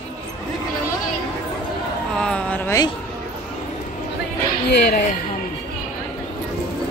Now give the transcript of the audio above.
और भाई ये रहे हम।